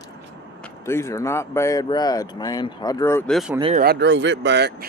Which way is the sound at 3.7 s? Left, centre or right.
Right.